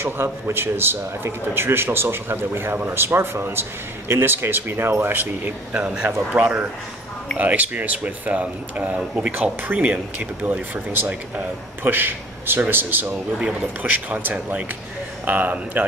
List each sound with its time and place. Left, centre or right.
0.0 s speech: right
9.3 s speech: right
14.0 s speech: right